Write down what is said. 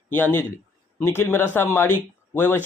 यांनी दिली. निखिल मिरासाब महाडिक, वय वर्ष.